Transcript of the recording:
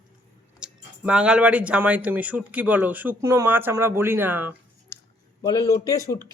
বাঙাল বাড়ির জামাই তুমি, শুটকি বলো, শুকনো মাছ আমরা বলি না, বলে লোটে শুটকি।